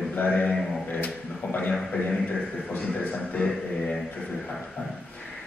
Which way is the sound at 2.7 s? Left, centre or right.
Left.